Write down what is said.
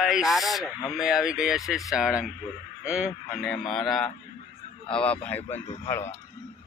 અમે આવી ગયા છે સાળંગપુર, હું અને મારા આવા ભાઈબંધ ઉભાડવા.